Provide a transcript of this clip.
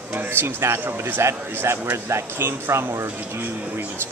It seems natural, but is that where that came from, or were you inspired?